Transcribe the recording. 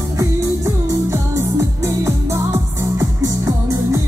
Wie du das mit mir machst, ich komme.